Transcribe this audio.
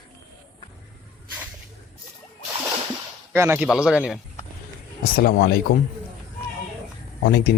নাকি ভালো জায়গায় নেবেন? আসসালামু আলাইকুম। অনেকদিন।